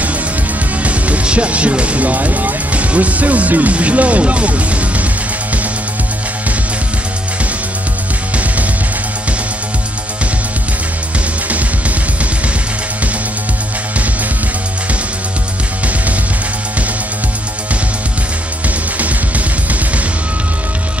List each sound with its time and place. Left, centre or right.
0.8 s speech: right
18.9 s music: right